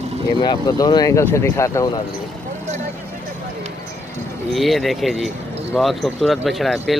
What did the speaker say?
ये मैं आपको दोनों एंगल से दिखाता हूँ नाज़रीन। ये देखें जी, बहुत खूबसूरत बछड़ा है।